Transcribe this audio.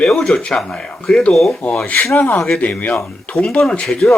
매우 좋지 않아요. 그래도 신앙하게 되면 돈 버는 재주라.